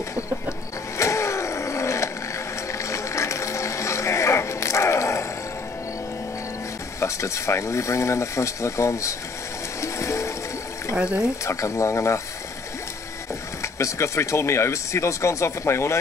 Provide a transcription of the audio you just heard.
Bastard's finally bringing in the first of the guns. Are they? Took him long enough. Miss Guthrie told me I was to see those guns off with my own eyes.